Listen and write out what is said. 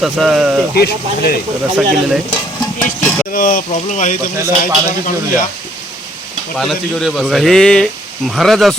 असा रसा केलेला आहे. प्रॉब्लेम आहे, त्यामुळे सायाची पानं काढून घ्या. पानाची करूया. बघा, हे महाराज.